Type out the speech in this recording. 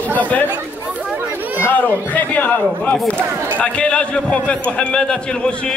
Tu t'appelles Haroun. Très bien Haroun, bravo. À quel âge le prophète Mohammed a-t-il reçu?